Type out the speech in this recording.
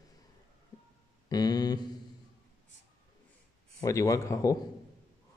وادي واجهة اهو.